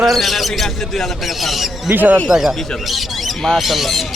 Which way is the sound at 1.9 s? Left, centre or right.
Right.